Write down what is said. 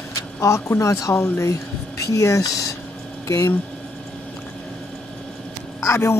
Aquanauts Holiday PS game. I've been